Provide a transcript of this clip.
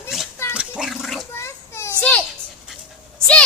Sit! Sit!